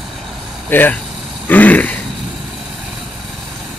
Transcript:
Yeah.